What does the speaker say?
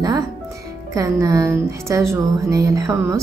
الله. كان نحتاجو هنايا الحمص.